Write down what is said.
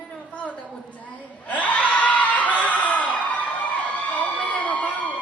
ไม่ได้มาเฝ้าแต่อุ่นใจ เขาไม่ได้มาเฝ้า